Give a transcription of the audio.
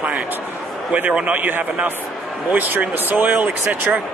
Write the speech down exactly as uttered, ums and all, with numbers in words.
Plant, whether or not you have enough moisture in the soil, et cetera.